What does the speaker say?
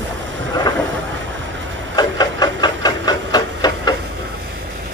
(no speech)